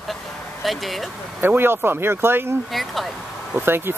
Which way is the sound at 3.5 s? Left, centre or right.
Right.